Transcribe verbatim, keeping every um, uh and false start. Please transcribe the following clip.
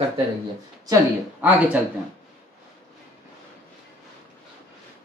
करते रहिए। चलिए आगे चलते हैं।